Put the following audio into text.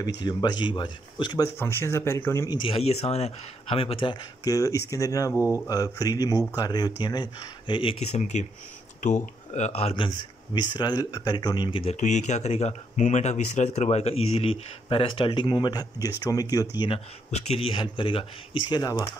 Epithelium, बस यही बात है। उसके बाद functions of peritoneum इंतहाई आसान है, हमें पता है कि इसके अंदर ना वो फ्रीली मूव कर रहे होती हैं ना एक किस्म के तो organs visceral peritoneum के अंदर, तो ये क्या करेगा, movement of visceral करवाएगा easily, peristaltic movement जो स्टोमिक की होती है ना उसके लिए हेल्प करेगा। इसके अलावा।